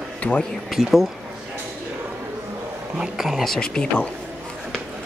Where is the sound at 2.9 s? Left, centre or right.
Centre.